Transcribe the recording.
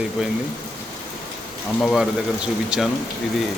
అయిపోయింది. అమ్మవారి దగ్గర చూపించాను. ఇది.